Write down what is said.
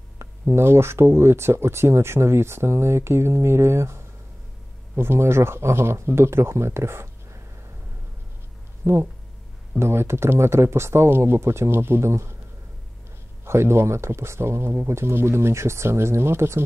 Налаштовується оціночна відстань, на якій він міряє. В межах, ага, до 3 метрів. Ну, давайте 3 метри і поставимо, бо потім ми будемо. Хай 2 метри поставимо, бо потім ми будемо інші сцени знімати цим.